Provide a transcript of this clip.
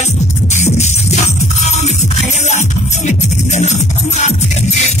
(no speech)